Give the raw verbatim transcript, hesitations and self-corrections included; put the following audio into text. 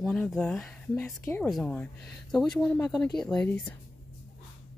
One of the mascaras on. So which one am I gonna get, ladies?